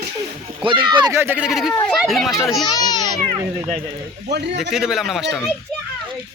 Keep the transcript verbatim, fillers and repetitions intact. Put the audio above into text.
কই দেখি, কই দেখি, দেখি দেখি দেখি দেখি মাছটা দেখি। দেখতেই তো পেলাম না মাছটা আমি।